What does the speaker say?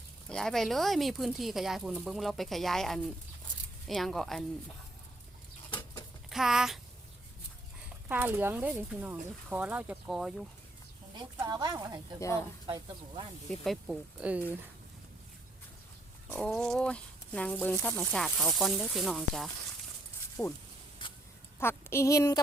ขยายไปเลย มีพื้นที่ขยายพุ่นเบิ่งเราไปขยายอันอิหยังก็อัน คาเหลืองเด้อพี่น้องเด้อขอเราจะกออยู่ เด็กปลาว่างไว้ให้ก็ จ้ะ ไปตะหมู่บ้าน สิไปปลูกเออ โอ้ยนางเบิงธรรมชาติเขาก่อนเด้อพี่น้องจ้าปุ่นผักอีหินกับ